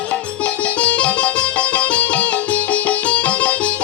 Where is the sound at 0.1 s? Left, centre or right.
Left.